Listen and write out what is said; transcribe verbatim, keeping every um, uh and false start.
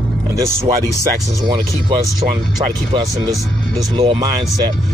And this is why these Saxons want to keep us, trying to try to keep us in this, this lower mindset.